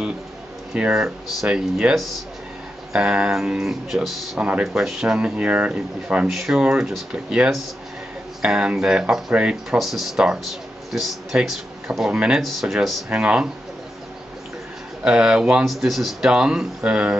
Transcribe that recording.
Here say yes, and just another question here, if I'm sure, just click yes, and the upgrade process starts. This takes a couple of minutes, so just hang on. Once this is done,